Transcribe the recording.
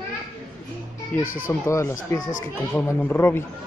Y esas son todas las piezas que conforman un Robbie.